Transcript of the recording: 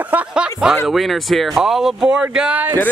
All right, the wiener's here. All aboard, guys. Get